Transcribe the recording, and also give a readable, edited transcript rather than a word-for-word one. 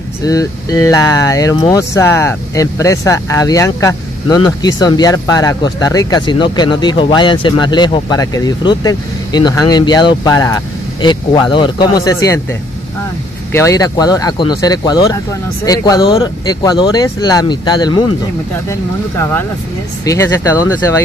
La hermosa empresa Avianca no nos quiso enviar para Costa Rica, sino que nos dijo váyanse más lejos para que disfruten, y nos han enviado para Ecuador. ¿Cómo se siente? Ay. Que va a ir a Ecuador, a conocer Ecuador. A conocer Ecuador es la mitad del mundo. La mitad del mundo, cabal, así es. Fíjese hasta dónde se va a ir.